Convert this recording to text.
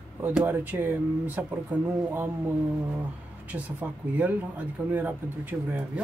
deoarece mi s-a părut că nu am ce să fac cu el, adică nu era pentru ce vroiam eu.